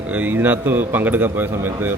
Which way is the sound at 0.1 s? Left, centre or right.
Right.